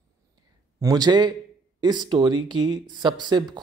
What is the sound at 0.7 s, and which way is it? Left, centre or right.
Speech, centre.